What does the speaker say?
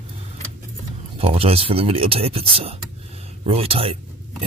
Apologize for the videotape, it's really tight.